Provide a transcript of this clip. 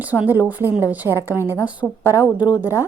வந்து லோ ஃப்ளேமில் வச்சு இறக்க வேண்டியதான். சூப்பராக உதிர உதிராக.